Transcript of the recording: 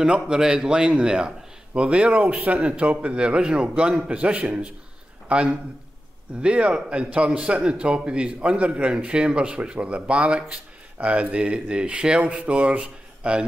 Up the red line there. Well, they're all sitting on top of the original gun positions, and they are in turn sitting on top of these underground chambers, which were the barracks, the shell stores,